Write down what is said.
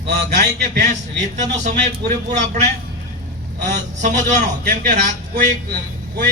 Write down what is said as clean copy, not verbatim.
ગાય કે ભેંસ વેતરનો સમય પૂરેપૂરો આપણે સમજવાનો, કેમ કે રાત કોઈ કોઈ.